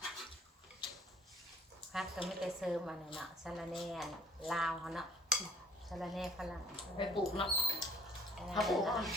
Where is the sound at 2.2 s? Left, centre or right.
Centre.